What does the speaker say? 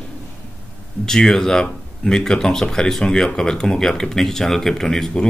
जी viewers, आप उम्मीद करता हूँ सब खैरियत होंगे। आपका welcome हो गया आपके अपने ही channel crypto news गुरु।